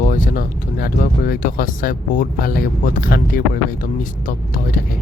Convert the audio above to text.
হৈছে ন, ধুনীয়া ৰাতিপুৱাৰ পৰিৱেশটো সঁচাই বহুত ভাল লাগে, বহুত শান্তিৰ পৰিৱেশ, একদম নিস্তব্ধ হৈ থাকে।